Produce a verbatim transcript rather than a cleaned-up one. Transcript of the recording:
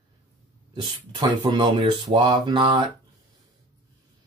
This twenty-four millimeter Suave knot.